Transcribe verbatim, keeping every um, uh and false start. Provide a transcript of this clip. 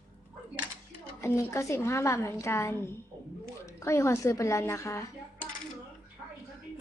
อันนี้ก็สิบห้าบาทเหมือนกัน ก็มีคนซื้อไปแล้วนะคะ